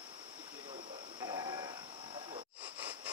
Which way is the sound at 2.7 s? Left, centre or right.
Centre.